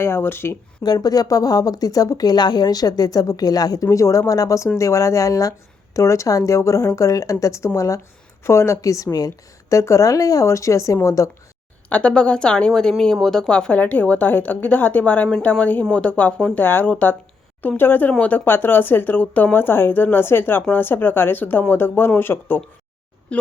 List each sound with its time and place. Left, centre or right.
0.0 s a woman's voice: left
0.9 s speech: left
3.8 s speech: left
11.9 s a woman's voice: centre